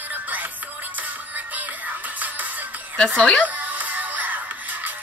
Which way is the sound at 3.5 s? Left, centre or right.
Right.